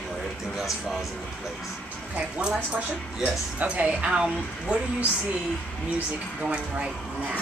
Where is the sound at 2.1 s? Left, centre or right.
Right.